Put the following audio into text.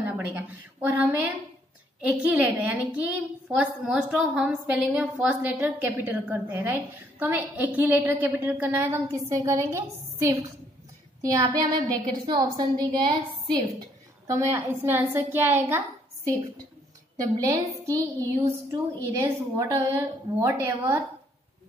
करना पड़ेगा। और हमें एक ही लेटर, यानी कि first most of हम स्पेलिंग में first letter capital करते हैं, राइट। तो हमें एक ही लेटर कैपिटल करना है, तो हम किससे करेंगे? शिफ्ट। तो यहाँ पे हमें ब्रैकेट्स में ऑप्शन दी गया है शिफ्ट, तो हमें इसमें आंसर क्या आएगा? Shift. The blank key use to erase whatever.